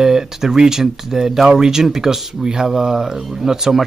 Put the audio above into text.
the region, to the Dao region, because we have not so much.